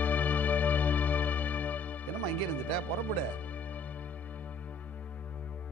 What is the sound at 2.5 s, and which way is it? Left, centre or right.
Speech, left.